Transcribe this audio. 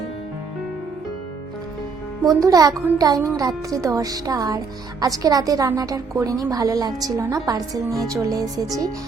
বন্ধুরা, এখন টাইমিং রাত্রি 10টা। আর আজকে রাতে রান্নাটা করিনি, ভালো লাগছিল না, পার্সেল নিয়ে চলে এসেছি।